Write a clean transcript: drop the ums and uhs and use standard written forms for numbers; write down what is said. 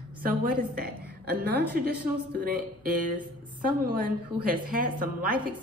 So what is that? A non-traditional student is someone who has had some life